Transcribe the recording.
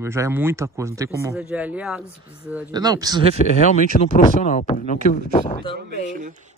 Já é muita coisa, não tem como. Precisa de aliados, precisa de. Não, preciso realmente de um profissional, pô. Não que eu. Também. Né?